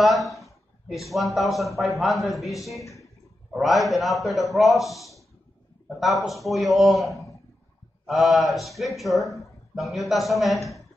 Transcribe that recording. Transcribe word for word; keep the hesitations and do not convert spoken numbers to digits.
Is one thousand five hundred B C. Alright, and after the cross, natapos po yung uh, scripture ng New Testament.